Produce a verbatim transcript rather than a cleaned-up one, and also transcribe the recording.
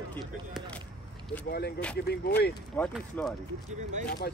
Good bowling, good keeping, boy. What is slow, Hari? Good keeping, bhai.